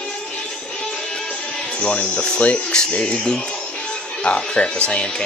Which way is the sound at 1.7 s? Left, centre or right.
Left.